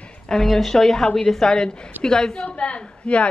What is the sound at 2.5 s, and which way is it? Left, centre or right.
Speech, left.